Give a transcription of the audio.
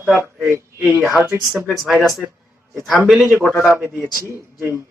আপনার এই herpes simplex ভাইরাসের এই থাম্বনেলে যে গোটাটা আমি দিয়েছি, যে